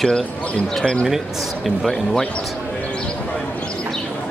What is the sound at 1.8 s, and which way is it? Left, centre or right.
Speech, centre.